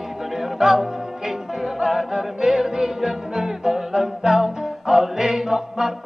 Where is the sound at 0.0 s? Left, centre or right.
Centre.